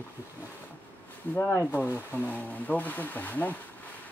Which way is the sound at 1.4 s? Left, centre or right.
Left.